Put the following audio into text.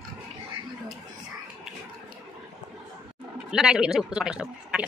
ल गाइसहरू हेर्नुहोस् है।